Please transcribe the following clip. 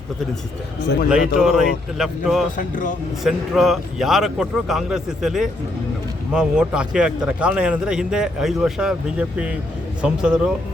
ಪ್ರತಿನಿಧಿಸುತ್ತೆ. Right, right, left, centro ಯಾರು ಕೊಟ್ಟರು ಕಾಂಗ್ರೆಸ್ ಈ ಸಲ ಓಟ್ ಹಾಕೇ ಹಾಕ್ತಾರೆ. ಕಾರಣ ಏನಂದರೆ, ಹಿಂದೆ 5 ವರ್ಷ ಬಿಜೆಪಿ ಸಂಸದರು.